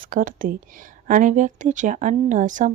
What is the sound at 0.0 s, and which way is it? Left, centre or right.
Speech, right.